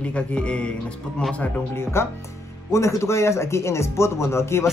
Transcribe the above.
Clic aquí en Spot, vamos a darle un clic acá. Una vez que tú caigas aquí en Spot, bueno, aquí vas